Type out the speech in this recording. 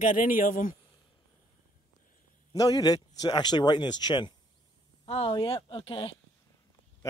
Got any of them. No, you did. It's actually right in his chin. Oh, yep, okay.